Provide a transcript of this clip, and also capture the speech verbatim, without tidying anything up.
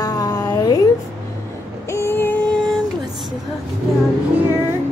And let's look down here.